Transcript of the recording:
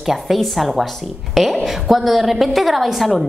Que hacéis algo así, ¿eh? Cuando de repente grabáis a los